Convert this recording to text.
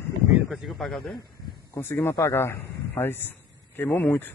O menino conseguiu apagar o dele? Conseguimos apagar, mas queimou muito.